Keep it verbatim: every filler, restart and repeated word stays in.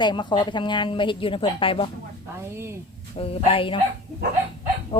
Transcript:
แต่งมาขอไปทำงานมาเฮ็ดอยู่นำเพิ่นไปบ่ ไป เออไปเนาะ